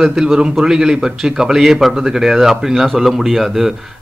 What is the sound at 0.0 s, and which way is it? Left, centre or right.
Speech, centre.